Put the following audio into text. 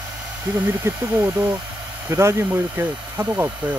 지금 이렇게 뜨거워도 그다지 뭐 이렇게 차도가 없어요.